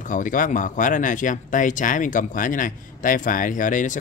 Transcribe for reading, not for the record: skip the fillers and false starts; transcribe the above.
Khẩu thì các bác mở khóa ra này cho em. Tay trái mình cầm khóa như này, tay phải thì ở đây nó sẽ.